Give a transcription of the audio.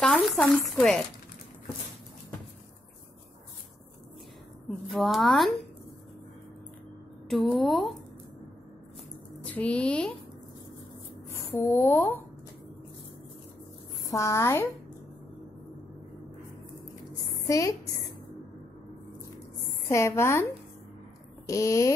Count some square. 1, 2, 3, 4, 5, 6, 7, 8.